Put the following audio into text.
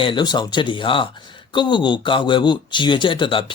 လုပ်ဆောင်ချက်တွေဟာကိုယ့်ကိုယ်ကိုကာကွယ်ဖို့ရည်ရွယ်ချက်အတွက်သာ။